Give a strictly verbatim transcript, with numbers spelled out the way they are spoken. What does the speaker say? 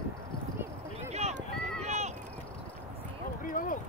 Vamos, Cris, vamos.